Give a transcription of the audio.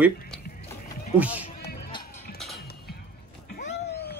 Whip. Ui.